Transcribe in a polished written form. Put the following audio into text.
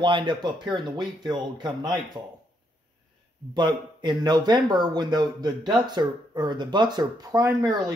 Wind up up here in the wheatfield come nightfall. But in November, when the ducks are, or the bucks are primarily